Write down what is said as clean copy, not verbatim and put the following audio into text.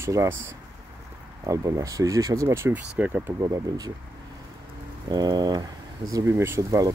Raz albo na 60. Zobaczymy wszystko, jaka pogoda będzie. Zrobimy jeszcze dwa loty.